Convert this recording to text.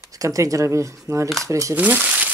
с контейнерами на Алиэкспрессе или нет.